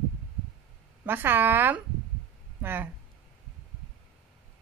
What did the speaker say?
มะขาม มา